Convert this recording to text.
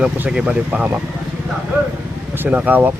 Lang po sa iba di pahamak. Kasi nakawa po.